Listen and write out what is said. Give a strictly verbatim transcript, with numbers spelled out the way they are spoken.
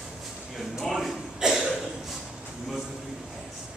He anointed me. You must complete the task.